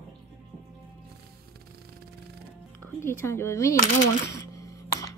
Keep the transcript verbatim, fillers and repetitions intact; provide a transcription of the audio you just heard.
Quantity times we need no one.